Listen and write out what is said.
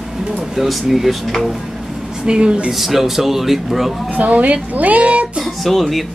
Those sneakers, bro. Sneakers. It's slow, so lit, bro. So lit, lit! Yeah. So lit.